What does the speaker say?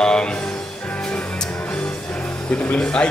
Какой-то, блин,